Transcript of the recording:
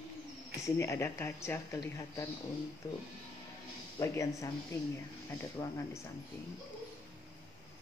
Di sini ada kaca kelihatan untuk bagian samping ya, ada ruangan di samping.